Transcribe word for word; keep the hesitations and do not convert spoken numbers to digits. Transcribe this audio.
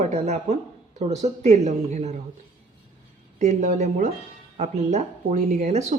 पाटाला आपण थोडंसं तेल लावून घेणार आहोत. तेल लावल्यामुळं आपल्याला पोळी निघायला सोपी.